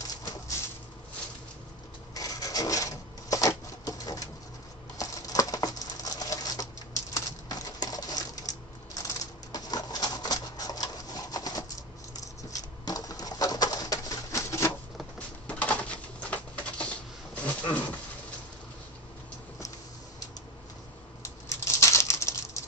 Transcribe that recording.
(no speech)